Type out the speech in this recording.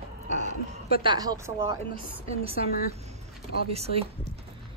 But that helps a lot in the summer, obviously.